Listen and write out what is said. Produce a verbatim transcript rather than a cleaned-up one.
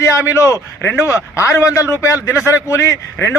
హామీలో రెండు ఆరు వందల రూపాయలు దినసరి కూలి, రెండు.